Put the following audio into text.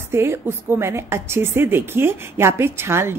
थे उसको मैंने अच्छे से देखिए यहाँ पे छान लिया।